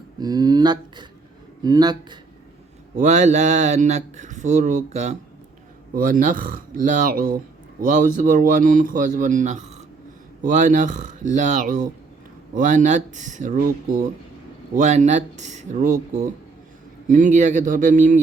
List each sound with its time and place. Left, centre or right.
0.2 s speech: centre
2.9 s speech: right